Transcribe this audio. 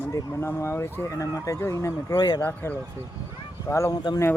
મંદિર બનાવવામાં આવે છે, એના માટે જો એને મેં ડ્રોયર રાખેલો છે. તો હાલો હું તમને.